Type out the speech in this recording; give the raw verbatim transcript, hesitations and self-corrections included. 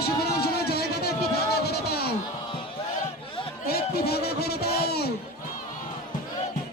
সেখানে সময় জায়গাটা একটু ফাঁকা করে দাও, একটু ফাঁকা করে দাও।